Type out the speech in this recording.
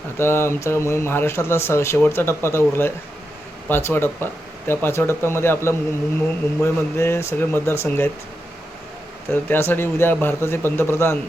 आता आमचा महाराष्ट्रातला शेवटचा टप्पा आता उरला आहे, पाचवा टप्पा. त्या पाचव्या टप्प्यामध्ये आपला मुंबईमध्ये सगळे मतदारसंघ आहेत. तर त्यासाठी उद्या भारताचे पंतप्रधान.